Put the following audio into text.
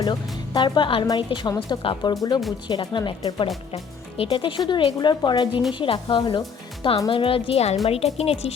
হলো। তারপর আলমারিতে সমস্ত কাপড়গুলো গুছিয়ে রাখলাম একটার পর একটা। এটাতে শুধু রেগুলার পরার জিনিসই রাখা হলো। তো আমরা যে আলমারিটা কিনেছি।